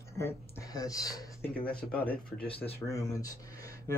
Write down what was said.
All right, I think that's about it for just this room. It's, you know,